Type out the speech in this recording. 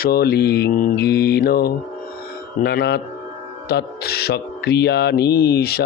লিঙ্গিন নানাতৎসক্রিয়া নিশা।